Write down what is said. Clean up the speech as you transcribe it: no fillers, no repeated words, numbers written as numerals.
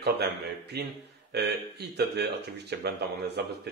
Kodem PIN i wtedy oczywiście będą one zabezpieczone.